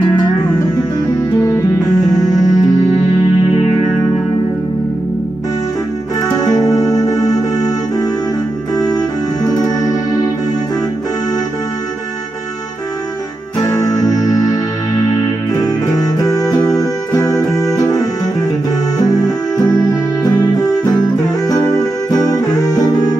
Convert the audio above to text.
(no speech)